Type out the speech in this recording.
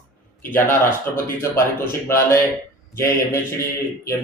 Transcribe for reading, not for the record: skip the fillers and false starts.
की ज्यांना राष्ट्रपतीचं पारितोषिक मिळालंय, जे MHD.